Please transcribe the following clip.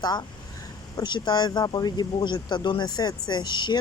Та прочитає заповіді Божі та донесе це ще.